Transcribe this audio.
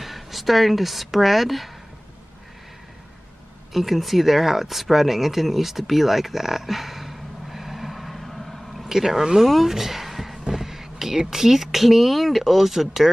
Starting to spread. You can see there how it's spreading. It didn't used to be like that. Get it removed. Get your teeth cleaned. Oh, so dirty.